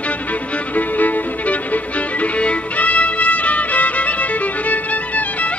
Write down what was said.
(no speech)